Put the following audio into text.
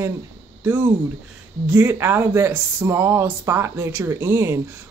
Dude, get out of that small spot that you're in.